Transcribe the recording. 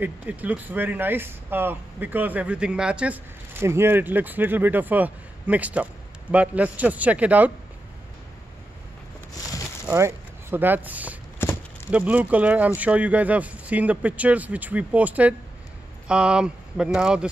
It looks very nice because everything matches. In here it looks a little bit of a mixed up, but let's just check it out. All right, so that's the blue color. I'm sure you guys have seen the pictures which we posted, but now